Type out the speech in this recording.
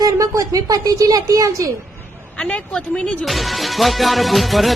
ઘરમાં કોથમીર પતીજી લેતી આવજે. અને કોથમીરની જોડી. પગાર ઉપર.